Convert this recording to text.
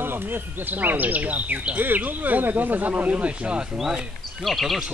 Ono mjesto gdje sam ja bio jedan puta. E, dobro je. Ono je dobro za mamurluke, mislim, a? Ja kad došao.